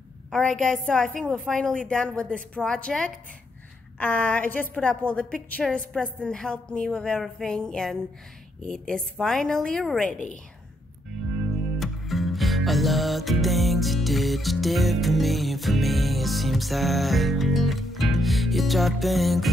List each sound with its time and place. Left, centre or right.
0.3 s a woman's voice: centre
4.0 s a woman's voice: left
11.8 s music: centre